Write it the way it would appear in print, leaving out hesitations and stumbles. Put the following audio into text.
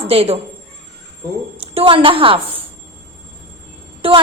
They do. 2 2.5. 2.